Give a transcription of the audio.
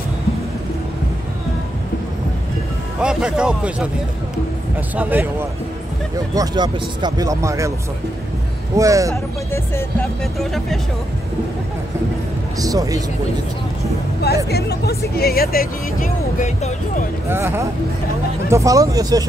Olha pra cá, uma coisa linda. É só leoa. Eu gosto de olhar pra esses cabelos amarelos só. Ué. O cara foi descer, entrar no metrô, já fechou. Que sorriso bonito. Quase que ele não conseguia, ia ter de ir de Uber, então de ônibus. Aham. Não tô falando que você